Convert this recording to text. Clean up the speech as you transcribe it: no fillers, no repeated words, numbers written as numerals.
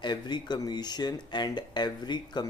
Every commission and every.